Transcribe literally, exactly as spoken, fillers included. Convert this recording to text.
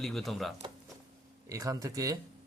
লিখবে তোমরা এখান থেকে।